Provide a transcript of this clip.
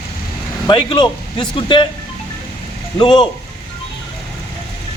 బైకులు తీసుకుంటే నువ్వు.